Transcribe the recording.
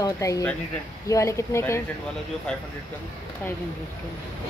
होता है ये। ये वाले कितने के? पेनिटेंट वाला जो है 500 का। 500 के।